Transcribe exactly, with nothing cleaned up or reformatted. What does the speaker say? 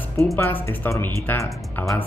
Pupas, esta hormiguita avanza.